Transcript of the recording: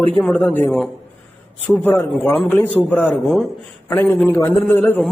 பொரிக்க மட்டும் தான் செய்வோம். சூப்பராக இருக்கும். குழம்புக்குலையும் சூப்பராக இருக்கும். ஆனால் எங்களுக்கு இன்னைக்கு வந்திருந்ததுல ரொம்ப.